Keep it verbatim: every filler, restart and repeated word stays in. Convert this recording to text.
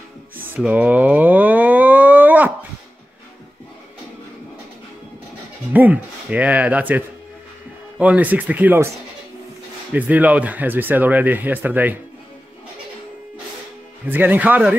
Slow up. Boom. Yeah, that's it. Only sixty kilos. It's deload, as we said already yesterday. It's getting harder.